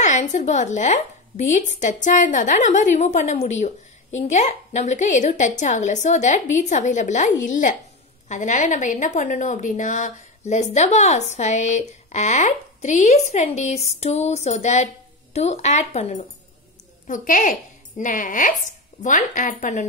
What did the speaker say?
Answer பார்ல beads touch ஆயிருந்தா தான் நம்ம ரிமூவ் பண்ண முடியும். இங்க நம்மளுக்கு எதுவும் டச் ஆகல. So that beads அவைலபிளா இல்ல. அதனால நம்ம என்ன பண்ணணும் அப்படின்னா less the bars 5 add 3 friend is 2, so that 2 add பண்ணணும். Okay, next 1 add பண்ணணும்.